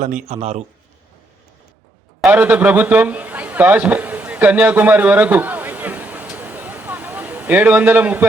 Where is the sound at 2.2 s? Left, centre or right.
Centre.